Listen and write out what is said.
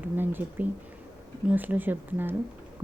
ఉంటుందని చెప్పి న్యూస్లో చెప్తున్నారు.